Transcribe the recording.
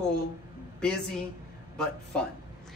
Busy, but fun.